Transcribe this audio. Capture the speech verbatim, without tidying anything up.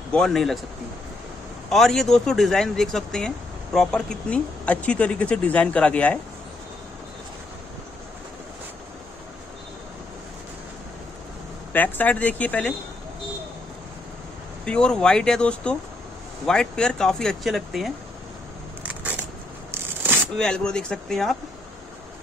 Ball नहीं लग सकती। और ये दोस्तों डिज़ाइन देख सकते हैं, प्रॉपर कितनी अच्छी तरीके से डिज़ाइन करा गया है। बैक साइड देखिए पहले, प्योर वाइट है दोस्तों, वाइट पेयर काफ़ी अच्छे लगते हैं। वेलक्रो देख सकते हैं आप।